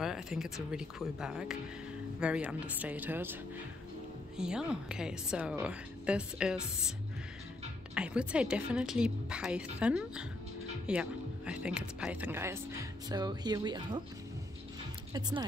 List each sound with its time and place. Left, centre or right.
0.0 s a woman's voice: centre
4.4 s a woman's voice: centre
7.9 s a woman's voice: centre
15.1 s speech: centre